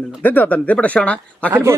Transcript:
दे दादा, दे बड़ा शाना। अखिल।